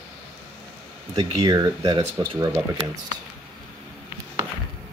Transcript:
the gear that it's supposed to rub up against.